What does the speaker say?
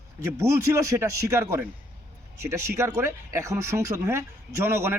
যে ভুল ছিল সেটা স্বীকার করেন, সেটা স্বীকার করে এখনও সংশোধন হয়ে জনগণের।